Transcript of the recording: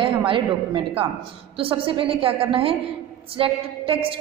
हमारे डॉक्यूमेंट का। तो सबसे पहले क्या करना है, सिलेक्ट टेक्स्ट।